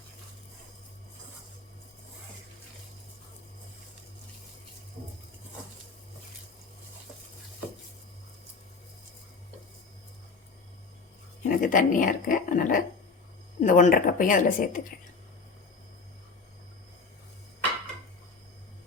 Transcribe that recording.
எனக்கு தண்ணியாக இருக்குது, அதனால் இந்த 1.5 கப்பையும் அதில் சேர்த்துக்கிறேன்.